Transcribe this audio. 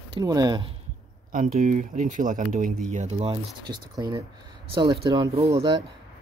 Didn't want to undo, I didn't feel like undoing the lines just to clean it, so I left it on. But all of that